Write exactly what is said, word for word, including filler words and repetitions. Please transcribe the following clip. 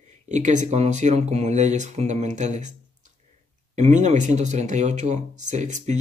Y que se conocieron como Leyes Fundamentales. En mil novecientos treinta y ocho se expidió.